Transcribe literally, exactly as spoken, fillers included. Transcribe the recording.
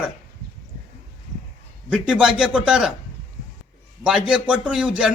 ಬಿಟ್ಟಿ ಭಾಗ್ಯ ಕೊಟ್ಟಾರ. ಭಾಗ್ಯ ಕೊಟ್ಟರು ಇವು ಜನ.